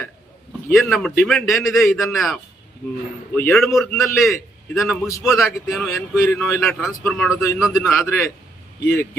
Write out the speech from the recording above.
ಏನು ನಮ್ಮ ಡಿಮ್ಯಾಂಡ್ ಏನಿದೆ, ಇದನ್ನ 2-3 ದಿನದಲ್ಲಿ ಇದನ್ನು ಮುಗಿಸ್ಬೋದಾಗಿತ್ತು. ಏನೋ ಎನ್ಕ್ವೈರಿನೋ ಇಲ್ಲ ಟ್ರಾನ್ಸ್ಫರ್ ಮಾಡೋದು ಇನ್ನೊಂದಿನ. ಆದರೆ ಈ.